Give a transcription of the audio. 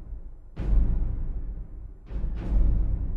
(no speech)